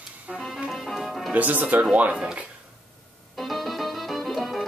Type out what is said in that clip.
This is the third one, I think.